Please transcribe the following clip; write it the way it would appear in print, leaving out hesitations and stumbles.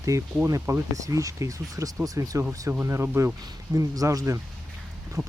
Ікони, палити свічки. Ісус Христос, Він цього всього не робив. Він завжди.